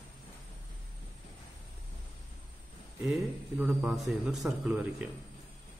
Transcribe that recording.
എയിലൂടെ pass ചെയ്യുന്ന ഒരു circle വരയ്ക്കുക.